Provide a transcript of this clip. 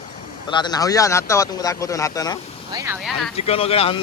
चला आता न्हाऊया, न्हाता तुमका दाखवतो न्हाताना. होय नावया. आणि चिकन वगैरे आणलं.